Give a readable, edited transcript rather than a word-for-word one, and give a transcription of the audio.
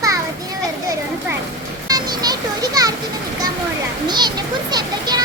പാവത്തിനെ വെറുതെ ഓരോന്ന് പറഞ്ഞു. ഞാൻ നിന്നായിട്ട് ഒരു കാര്യത്തിന് നിൽക്കാൻ പോണില്ല. നീ എന്നെ കുറിച്ച് എന്തൊക്കെയാണോ.